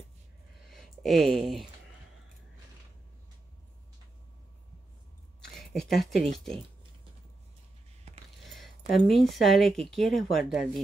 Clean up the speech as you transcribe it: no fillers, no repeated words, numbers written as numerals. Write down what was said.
Estás triste. También sale que quieres guardar dinero.